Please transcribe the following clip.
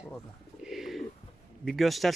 Orada. Bir göster.